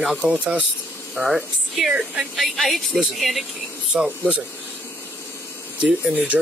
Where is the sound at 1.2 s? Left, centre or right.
Centre.